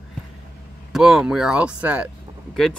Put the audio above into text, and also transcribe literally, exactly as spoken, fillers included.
Boom, we are all set. Good.